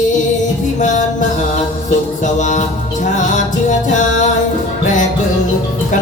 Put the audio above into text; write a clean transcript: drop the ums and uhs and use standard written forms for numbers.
พิมานมาสุขสวัสดิ์ชาติเชื้อชายแรกเกิดกัน